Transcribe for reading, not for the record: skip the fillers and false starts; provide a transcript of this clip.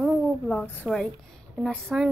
Roblox, right? And I signed.